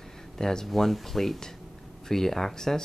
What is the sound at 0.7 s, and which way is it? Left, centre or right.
Speech, centre.